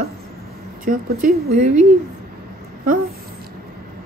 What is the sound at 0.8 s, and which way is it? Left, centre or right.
Speech, right.